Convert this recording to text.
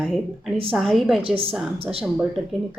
आहेत आणि सहाही बॅचेसचा आमचा 100% निकाल.